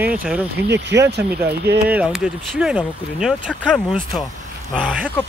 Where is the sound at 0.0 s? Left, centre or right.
Centre.